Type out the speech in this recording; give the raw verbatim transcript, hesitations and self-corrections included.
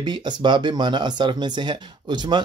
भी असबाब माना सर्फ में से है। उजमा।